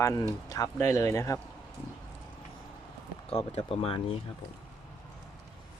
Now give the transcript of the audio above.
ปั้นทับได้เลยนะครับ ก็จะประมาณนี้ครับผม